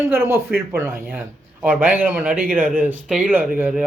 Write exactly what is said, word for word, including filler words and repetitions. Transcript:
பயங்கரமாக ஃபீல் பண்ணாங்க. அவர் பயங்கரமாக நடிக்கிறாரு, ஸ்டைலாக இருக்கார்.